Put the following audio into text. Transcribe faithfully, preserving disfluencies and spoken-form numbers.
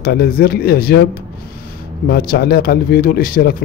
على زر الإعجاب مع التعليق على الفيديو والاشتراك.